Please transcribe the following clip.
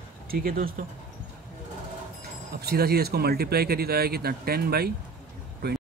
ठीक है दोस्तों, अब सीधा सीधा इसको मल्टीप्लाई करिए तो आएगा कितना, 10 बाई 20।